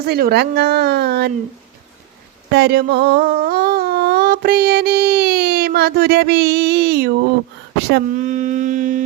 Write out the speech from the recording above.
ഉറങ്ങാൻ തരുമോ പ്രിയനേ മധുരപീയൂഷം.